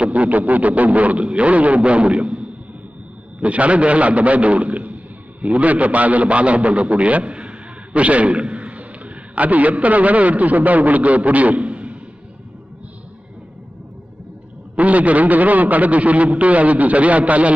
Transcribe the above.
தொக்கு தொக்கு தொக்குன்னு போறது எவ்வளவு தூரம் போக முடியும்? இந்த சடங்குகள் அந்த மாதிரி உங்களுக்கு முன்னேற்ற பாதையில பாதகம் பண்ணக்கூடிய விஷயங்கள். அது எத்தனை தடவை எடுத்து சொன்னா உங்களுக்கு புரியும்? இன்னைக்கு 2 தடவை கணக்கு சொல்லிவிட்டு அதுக்கு சரியாத்தாலே.